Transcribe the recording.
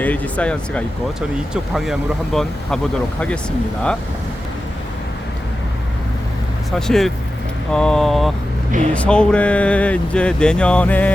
LG 사이언스가 있고, 저는 이쪽 방향으로 한번 가보도록 하겠습니다. 사실 이 서울에 이제 내년에